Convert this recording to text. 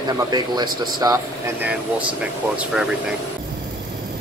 Them a big list of stuff, and then we'll submit quotes for everything.